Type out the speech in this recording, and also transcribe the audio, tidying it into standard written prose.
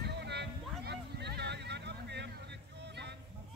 Micha, ihr seid Abwehr, Positionen.